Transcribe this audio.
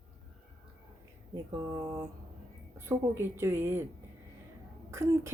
이거 소고기 쭈잇 큰.